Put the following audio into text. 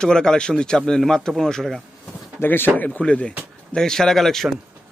করা কালেকশন দিচ্ছে আপনাদের মাত্র 1500 টাকা। দেখেন, খুলে দেয়, দেখেন সেরা কালেকশন।